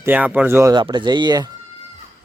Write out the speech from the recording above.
ત્યાં પણ જો આપણે જઈએ.